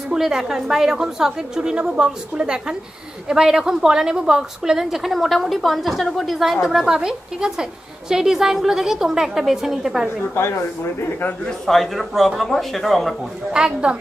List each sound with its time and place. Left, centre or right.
0.1 s a woman's voice: centre
10.3 s speech: left
11.1 s a man's voice: left
11.4 s speech: centre
13.5 s a woman's voice: centre